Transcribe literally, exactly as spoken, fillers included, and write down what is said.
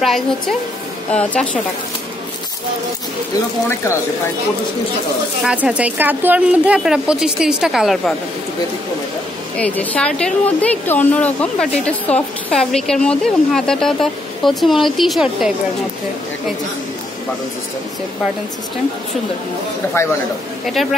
Price হচ্ছে চারশো টাকা। এরকম অনেক কালার আছে, প্রায় পঁচিশ তিরিশটা কালার আছে। আচ্ছা আচ্ছা, এই কাতুয়ার মধ্যে আপনারা পঁচিশ তিরিশটা কালার পাবেন। একটু ব্যতিক্রম এটা। এই যে শার্টের মধ্যে একটু অন্যরকম, বাট এটা সফট ফ্যাব্রিকের মধ্যে এবং হাতাটা হচ্ছে মনে হয় টি শার্ট টাইপের মধ্যে। এই যে button system, button system সুন্দর। এটা ফাইভ হান্ড্রেড। এটার।